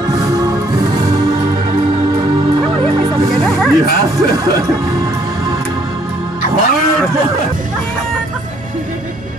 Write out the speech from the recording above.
I don't want to hit myself again. That hurts. You have to. Hard.